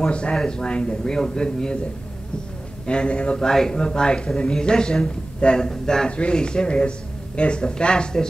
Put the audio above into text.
More satisfying than real good music. And it looked like for the musician that's really serious, it's the fastest.